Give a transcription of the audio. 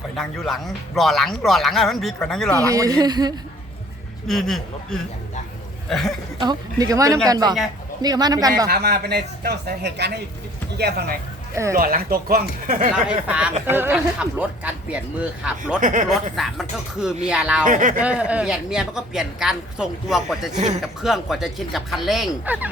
ไปนั่งอยู่หลังรอหลังรอหลังอ่ะมันบิ๊กไปนั่งอยู่รอหลังพอดีนี่นี่นี่ เอ้านี่ก็มาน้ำกันบ่ นี่ก็มาน้ำกันบ่ ขามาเป็นในเจ้าเหตุการณ์ให้พี่แก้มฟังหน่อย เออ หล่อหลังตกคล่อง เล่าให้ฟังคือการขับรถการเปลี่ยนมือขับรถรถน่ะมันก็คือเมียเรา เออเออ เปลี่ยนเมียมันก็เปลี่ยนการทรงตัวกว่าจะชินกับเครื่องกว่าจะชินกับคันเร่ง